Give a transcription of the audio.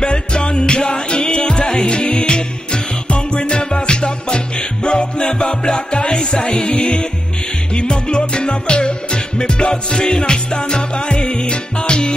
Belt on dry tight. Hungry never stop, but broke never black eyesight. Hemoglobin a verb, me bloodstream a stand up high.